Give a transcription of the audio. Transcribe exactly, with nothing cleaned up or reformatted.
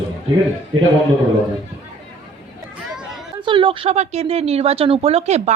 ঠিক আছে, এটা বন্ধ করে দাও। আসানসোল লোকসভা কেন্দ্রের নির্বাচন উপলক্ষে।